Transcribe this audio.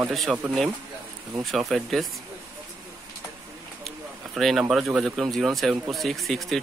আমাদের শপের নেম এবং শপ অ্যাড্রেস। আপনারা এই নাম্বারে যোগাযোগ করুন 0174663।